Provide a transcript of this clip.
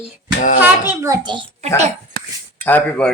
Happy birthday. Happy birthday.